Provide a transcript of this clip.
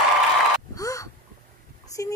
Ha? Sino